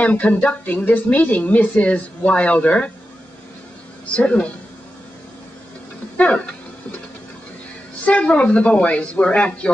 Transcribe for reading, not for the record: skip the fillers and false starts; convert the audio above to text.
Am conducting this meeting, Mrs. Wylder. Certainly. Now, several of the boys were at your